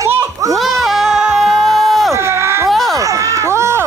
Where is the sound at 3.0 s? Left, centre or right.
Right.